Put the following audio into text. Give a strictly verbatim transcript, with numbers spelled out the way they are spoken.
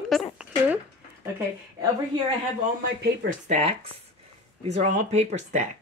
Hmm? Okay, over here I have all my paper stacks. These are all paper stacks.